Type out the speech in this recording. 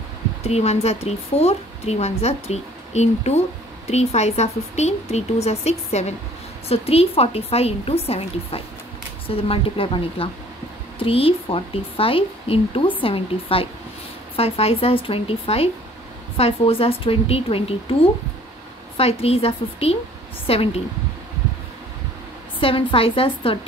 3 ones are 3 4, 3 ones are 3 into 3 5s are 15, 3 2s are 6, 7. So 345 into 75. So இது multiply பண்ணிக்கலாம். 345 into 75. 5 5s are 25, 5 4s are 20, 22, 5 3s are 15, 17, 7 5s are 30.